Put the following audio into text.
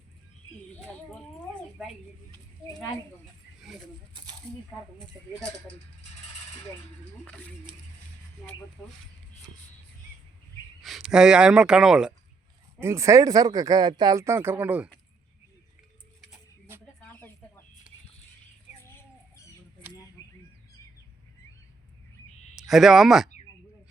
ಹೆಣ್ಮಕ್ಳು ಕಾಣವಲ್ಲ. ಹಿಂಗೆ ಸೈಡ್ ಸರ್ಕ ಅತ್ತ ಅಲ್ಲಿ ತನಕ ಕರ್ಕೊಂಡು ಹೋಗಿ. ಅದೇ ಅಮ್ಮ.